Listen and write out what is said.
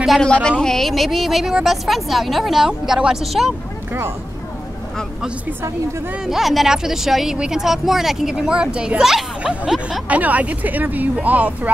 Got to love and hate. Maybe we're best friends now. You never know. You got to watch the show. Girl, I'll just be talking to then. Yeah, and then after the show, we can talk more and I can give you more updates. Yeah. I know. I get to interview you all throughout.